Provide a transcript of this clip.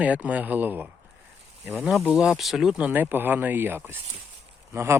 Як моя голова. І вона була абсолютно непоганої якості. Нога.